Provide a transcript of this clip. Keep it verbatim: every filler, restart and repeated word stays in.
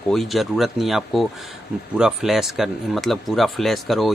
कोई ज़रूरत नहीं आपको पूरा फ्लैश कर, मतलब पूरा फ्लैश करो।